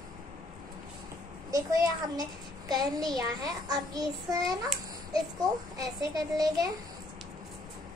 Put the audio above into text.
देखो ये हमने कर लिया है। अब ये है ना, इसको ऐसे कर लेंगे।